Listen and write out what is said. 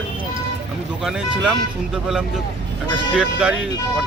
আমি দোকানে ছিলাম, শুনতে পেলাম যে একটা স্টেট গাড়ি।